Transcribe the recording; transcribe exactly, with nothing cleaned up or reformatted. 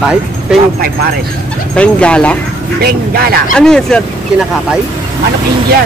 Five? Peng, Five pares. Pengala? Bengala. Ano yan, sir? Kinakatay? Manok Indian.